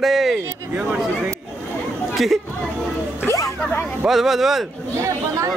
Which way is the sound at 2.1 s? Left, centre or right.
Centre.